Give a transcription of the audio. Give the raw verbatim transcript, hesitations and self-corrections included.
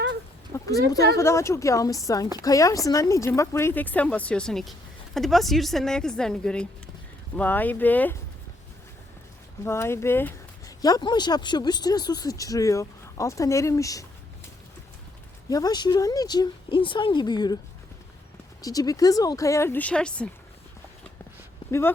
Bak bizim bu tarafa daha çok yağmış sanki. Kayarsın anneciğim. Bak burayı tek sen basıyorsun ilk. Hadi bas yürü, senin ayak izlerini göreyim. Vay be. Vay be. Yapma şapşup, üstüne su sıçrıyor. Altan erimiş. Yavaş yürü anneciğim. İnsan gibi yürü. Cici bir kız ol, kayar düşersin. Bir bak.